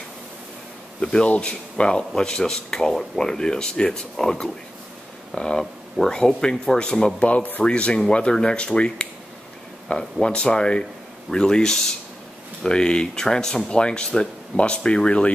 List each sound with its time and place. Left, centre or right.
1.0 s speech: left
7.2 s speech: left
7.6 s speech: left